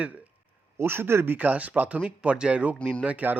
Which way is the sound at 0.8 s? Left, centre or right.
Right.